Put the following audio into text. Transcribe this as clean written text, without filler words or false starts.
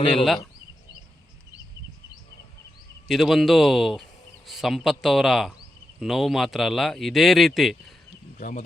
ಇಲ್ಲ. ಇದು ಒಂದು ಸಂಪತ್ತವರ ನೋವು ಮಾತ್ರ ಅಲ್ಲ, ಇದೇ ರೀತಿ ಗ್ರಾಮದ.